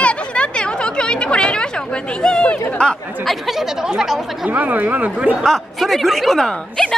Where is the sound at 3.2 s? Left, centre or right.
Centre.